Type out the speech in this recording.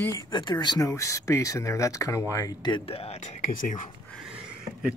That there's no space in there. That's kind of why I did that, because it